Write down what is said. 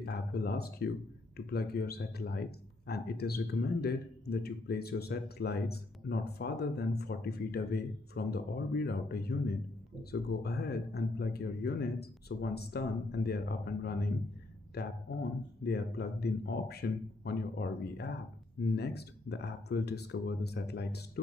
The app will ask you to plug your satellites, and it is recommended that you place your satellites not farther than 40 feet away from the Orbi router unit. So go ahead and plug your units. So once done and they are up and running, tap on they are plugged in option on your Orbi app. Next, the app will discover the satellites too.